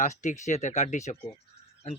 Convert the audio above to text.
Plastic છે તે કાઢી શકો. અને.